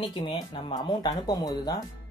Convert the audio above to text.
என்றைக்குமே நம்ம அமௌண்ட் அனுப்பும் போது தான்.